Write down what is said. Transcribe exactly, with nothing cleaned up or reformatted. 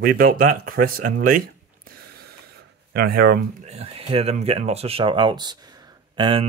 We built that, Chris and Lee. You know, hear them, hear them getting lots of shout outs. And